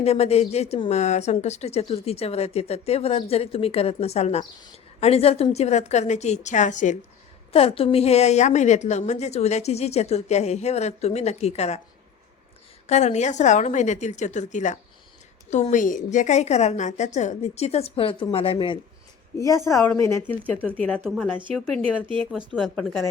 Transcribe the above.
महिन्यामध्ये जे संकष्ट चतुर्थीचं व्रत येतं ते व्रत जरी तुम्ही करत नसाल ना आणि जर तुमची व्रत करण्याची इच्छा असेल तर तुम्ही हे या महिन्यातलं म्हणजेच उद्याची जी चतुर्थी आहे हे व्रत तुम्ही नक्की करा. कारण या श्रावण महिन्यातील चतुर्थीला तुम्ही जे काही कराल ना त्याचं निश्चितच फळ तुम्हाला मिळेल. या श्रावण महिन्यातील चतुर्थीला तुम्हाला शिवपिंडीवरती एक वस्तू अर्पण करायची.